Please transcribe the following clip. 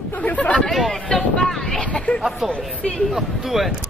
Attore. Attore? Sì. Oh, due.